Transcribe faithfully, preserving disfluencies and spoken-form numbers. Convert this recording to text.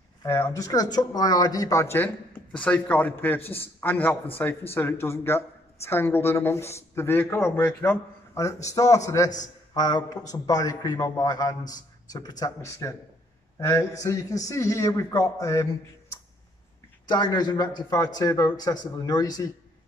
Uh, I'm just gonna tuck my I D badge in for safeguarding purposes and health and safety so that it doesn't get tangled in amongst the vehicle I'm working on. And at the start of this, I'll put some barrier cream on my hands to protect my skin. Uh, so you can see here we've got um, diagnose and rectify turbo excessively noisy.